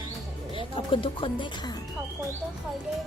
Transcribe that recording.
ขอบคุณทุกคนด้วยค่ะ ขอบคุณทุกคนด้วย。